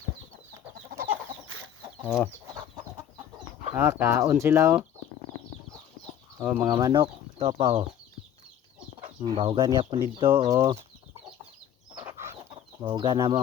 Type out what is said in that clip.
Oh. Ah, kaon sila oh. Oh, mga manok ito pa oh. Bahugan gyapon dito oh. Bahugan na mo.